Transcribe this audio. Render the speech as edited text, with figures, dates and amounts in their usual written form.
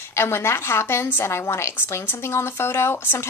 And when that happens and I want to explain something on the photo, sometimes